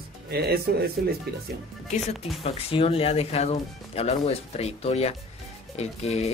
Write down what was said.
Eso es la inspiración. ¿Qué satisfacción le ha dejado a lo largo de su trayectoria el que